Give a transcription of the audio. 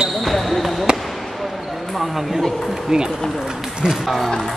Maanghang yan eh. Hindi nga.